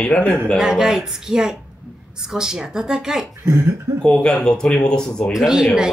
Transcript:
いらねえんだよ。長い付き合い、少し温かい。好感度取り戻すぞいらねえよ。クリーンな。